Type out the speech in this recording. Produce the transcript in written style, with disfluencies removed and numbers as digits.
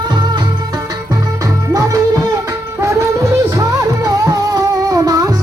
নদীরে করে দিলি সর্বনাশ।